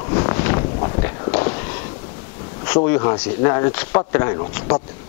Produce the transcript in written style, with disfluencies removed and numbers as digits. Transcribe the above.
待って。そういう話。ね、突っ張ってないの？突っ張って。